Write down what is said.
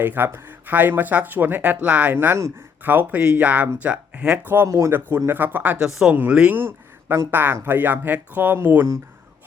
ครับ ใครมาชักชวนให้แอดไลน์นั้นเขาพยายามจะแฮ็กข้อมูลจากคุณนะครับเขาอาจจะส่งลิงก์ต่างๆ พยายามแฮ็กข้อมูล